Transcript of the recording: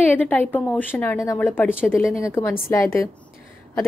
ഏത് ടൈപ്പ് മോഷനാണ് നമ്മൾ പഠിച്ചതിൽ നിങ്ങൾക്ക് മനസ്സിലായത്? അത്?